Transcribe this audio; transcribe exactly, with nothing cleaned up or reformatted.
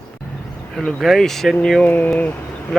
Hello guys, yan yung